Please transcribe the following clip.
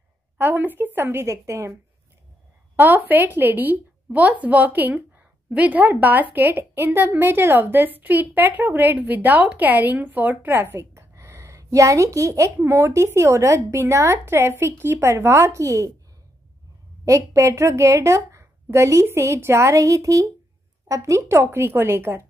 अब हम इसकी समरी देखते हैं। A fat lady was walking with her basket in the middle of the street Petrograd without caring for traffic. यानी कि एक मोटी सी औरत बिना ट्रैफिक की परवाह किए एक पेट्रोग्रेड गली से जा रही थी अपनी टोकरी को लेकर।